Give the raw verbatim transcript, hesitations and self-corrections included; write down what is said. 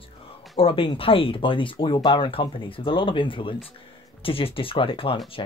or are being paid by these oil baron companies with a lot of influence to just discredit climate change.